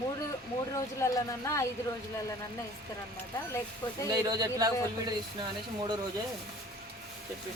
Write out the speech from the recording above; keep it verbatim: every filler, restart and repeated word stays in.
మూడు మూడు రోజులలోనన్నా ఐదు రోజులలోనన్నా ఇస్తారనమాట. లేకపోతే ఇంకా ఈ రోజు ఎట్లా ఫుల్ వీడియో తీస్తున్నా అనేసి మూడో రోజే చెప్పి.